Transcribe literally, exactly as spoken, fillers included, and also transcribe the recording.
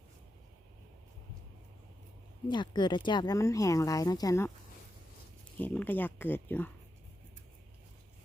อยากเกิดอะจ้าแต่มันแห้งหลายเนาะจ้ะเนาะ เห็ดมันก็อยากเกิดอยู่